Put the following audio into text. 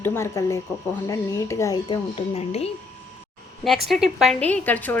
మరకలు లేకోకుండా నీట్గా అయితే ఉంటుందండి. నెక్స్ట్ టిప్ అండి, ఇక్కడ.